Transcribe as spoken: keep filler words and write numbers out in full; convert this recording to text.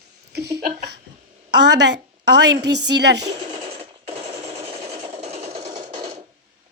Aha ben. Aha N P C'ler.